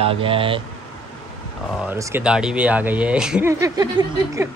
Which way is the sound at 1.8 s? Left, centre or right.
Centre.